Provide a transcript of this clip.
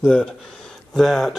that that